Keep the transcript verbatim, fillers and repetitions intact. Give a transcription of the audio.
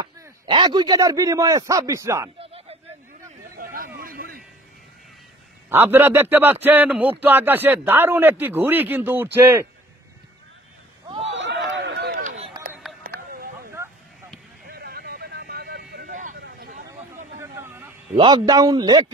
এক উইকেটের বিনিময়ে ছাব্বিশ রান। আপনারা দেখতে পাচ্ছেন মুক্ত আকাশে দারুণ একটি ঘুড়ি কিন্তু উঠছে। Lockdown lake.